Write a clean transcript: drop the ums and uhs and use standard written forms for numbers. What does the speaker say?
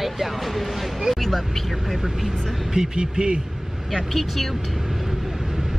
I don't. We love Peter Piper Pizza. PPP. Yeah, P cubed.